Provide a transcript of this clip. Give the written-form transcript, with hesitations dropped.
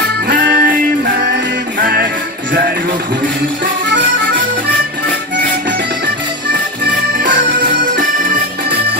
Mai, mai, mai, zègk ouch goeie.